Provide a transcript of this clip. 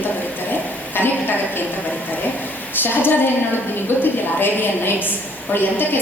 ಅಂತ ಬರೀತಾರೆ, ಕನೆಕ್ಟ್ ಆಗೋಕ್ಕೆ ಅಂತ ಬರೀತಾರೆ. ಶಹಜಾದೆ ಅನ್ನೋದು ನಿಮಗೆ ಗೊತ್ತಿದೆಯಲ್ಲ, ಅರೇಬಿಯನ್ ನೈಟ್ಸ್, ಅವಳು ಎಂತಕ್ಕೆ?